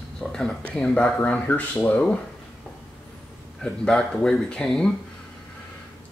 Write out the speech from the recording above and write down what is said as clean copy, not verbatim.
So I'll kind of pan back around here slow, heading back the way we came.